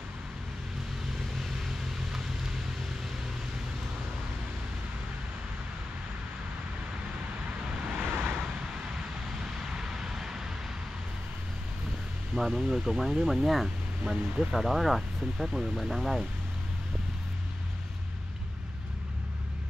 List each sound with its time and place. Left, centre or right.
8.0 s vehicle: right
9.7 s vehicle: centre
12.4 s speech: centre